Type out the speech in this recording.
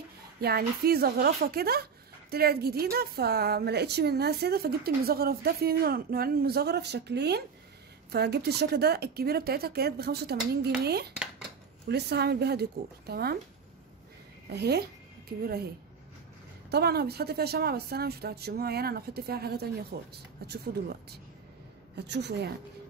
يعني في زخرفه كده طلعت جديدة فما لقيتش منها ساده، فجبت المزخرف ده. في منه نوعين مزخرف شكلين، فجبت الشكل ده. الكبيرة بتاعتها كانت ب85 جنيه، ولسه هعمل بيها ديكور. تمام، اهي الكبيرة اهي. طبعا هو بيتحط فيها شمعة، بس أنا مش بتاعت شموع يعني، أنا بحط فيها حاجة تانية خالص، هتشوفوا دلوقتي، هتشوفوا يعني.